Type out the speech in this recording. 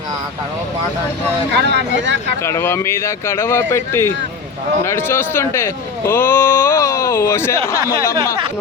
కడవ పాట అంటే కడవ మీద కడవ పెట్టి నడిచొస్తుంటే ఓ రాములమ్మ.